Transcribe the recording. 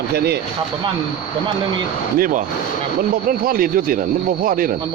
แค่นี้ ครับประมาณ1 ลิตร นี่บ่ มันพอลิตรอยู่ตินั่นมันบ่พอดินั่น มัน